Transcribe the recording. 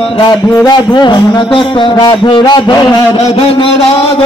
Radhe Radhe Radhe Radhe Radhe.